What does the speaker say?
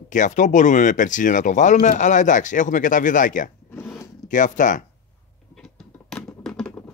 Και αυτό μπορούμε με περτσίνια να το βάλουμε, αλλά εντάξει, έχουμε και τα βιδάκια. Και αυτά.